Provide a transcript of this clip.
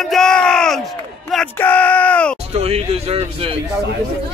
Dogs! Let's go! So he deserves it.